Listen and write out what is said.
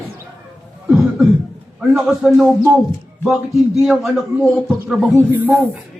Ang lakas ng loob mo! Bakit hindi ang anak mo ang pagtrabahuhin mo?